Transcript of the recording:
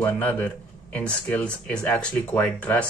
Another in skills is actually quite drastic.